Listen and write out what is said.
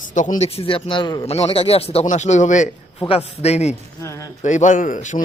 তখন দেখছি যে আপনার মানে অনেক আগে আসছে, তখন আসলে ওইভাবে ফোকাস দেয়নি। তো এইবার শুনলাম।